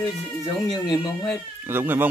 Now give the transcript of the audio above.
Giống như người Mông hết. Giống người Mông.